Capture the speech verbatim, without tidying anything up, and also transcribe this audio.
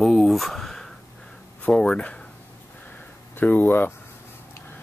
Move forward to uh,